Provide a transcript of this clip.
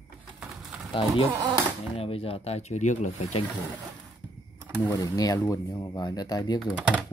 Tai điếc. Nên là bây giờ tai chưa điếc là phải tranh thủ mua để nghe luôn, nhưng mà vài nữa tai điếc rồi không.